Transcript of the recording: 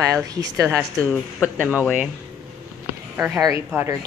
He still has to put them away. Our Harry Potter.